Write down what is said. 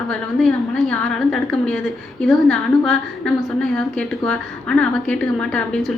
அவளை வந்து நம்மளாம் யாராலும் தடுக்க முடியாது. இதோ இந்த அணுவா நம்ம சொன்னால் ஏதாவது கேட்டுக்குவா, ஆனால் அவள் கேட்டுக்க மாட்டா அப்படின்னு சொல்லி.